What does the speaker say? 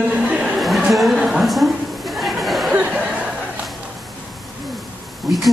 We could, what's that? We could.